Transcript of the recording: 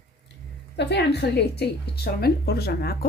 صافي غنخليه حتى يتشرمل ونرجع معكم.